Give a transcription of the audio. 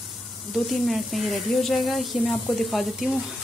2-3 minute में ये ready हो जाएगा। ये मैं आपको दिखा देती हूँ।